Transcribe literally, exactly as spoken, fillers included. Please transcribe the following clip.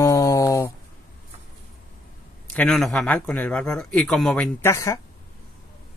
Que no nos va mal con el bárbaro. Y como ventaja,